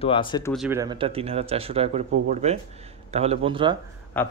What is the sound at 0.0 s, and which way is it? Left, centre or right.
Speech, centre.